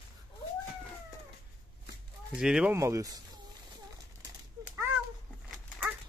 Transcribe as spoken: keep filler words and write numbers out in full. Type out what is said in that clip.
Jelibon mu alıyorsun?